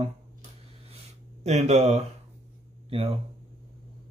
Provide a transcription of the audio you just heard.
And, you know,